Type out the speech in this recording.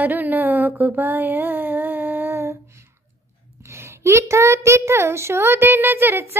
नको बाय. इथं तिथं शोधे नजर.